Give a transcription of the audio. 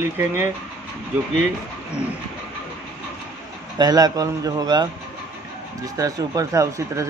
लिखेंगे, जो कि पहला कॉलम जो होगा जिस तरह से ऊपर था उसी तरह से।